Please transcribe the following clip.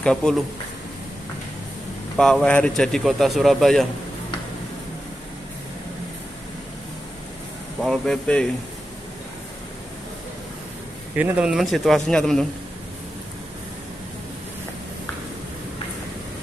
30 Pawai Hari Jadi Kota Surabaya. Pol PP. Ini teman-teman situasinya teman-teman.